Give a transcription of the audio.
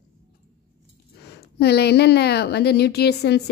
இதில் என்னென்ன வந்து நியூட்ரிஷன்ஸ்.